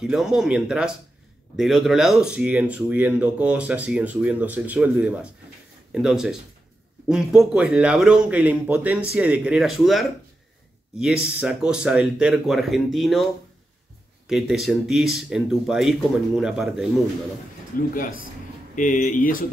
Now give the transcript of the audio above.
Quilombo, mientras del otro lado siguen subiendo cosas, siguen subiéndose el sueldo y demás. Entonces, un poco es la bronca y la impotencia de querer ayudar y esa cosa del terco argentino que te sentís en tu país como en ninguna parte del mundo, ¿no? Lucas, y eso.